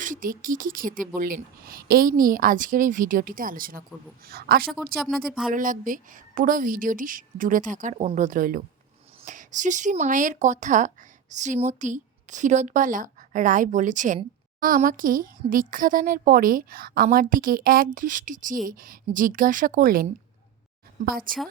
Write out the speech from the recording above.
কী কী খেতে বললেন, এই নিয়ে আজকের এই ভিডিওটিতে আলোচনা করব। আশা করছি আপনাদের ভালো লাগবে। পুরো ভিডিওটি জুড়ে থাকার অনুরোধ রইল। শ্রী শ্রী মায়ের কথা শ্রীমতী ক্ষীরোদবালা রায় বলেছেন, মা আমাকে দীক্ষাদানের পরে আমার দিকে এক দৃষ্টি চেয়ে জিজ্ঞাসা করলেন, বাছা,